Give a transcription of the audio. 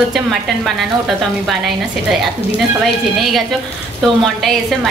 হচ্ছে মাটন বানানো, ওটা তো আমি বানাই না, সেটা এতদিনে সবাই জেনেই গেছো। তো মনটাই এসে।